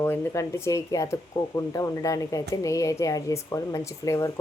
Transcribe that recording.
ఎందుకంటే చేయికి అతుక్కోకుండా ఉండడానికి అయితే నెయ్యి అయితే యాడ్ చేసుకోవాలి, మంచి ఫ్లేవర్.